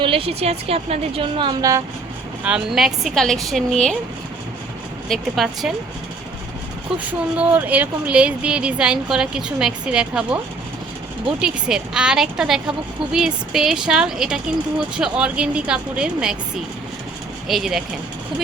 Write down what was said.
চলে এসেছি আজকে আপনাদের জন্য আমরা ম্যাক্সি কালেকশন নিয়ে। দেখতে পাচ্ছেন খুব সুন্দর এরকম লেস দিয়ে ডিজাইন করা কিছু ম্যাক্সি দেখাবো বুটিক্সের। আর একটা দেখাবো খুবই স্পেশাল, এটা কিন্তু হচ্ছে অর্গেন্ডি কাপড়ের ম্যাক্সি। এই যে দেখেন খুবই।